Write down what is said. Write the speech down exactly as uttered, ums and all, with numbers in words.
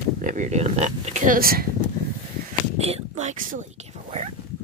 Whenever you're doing that, because it likes to leak everywhere.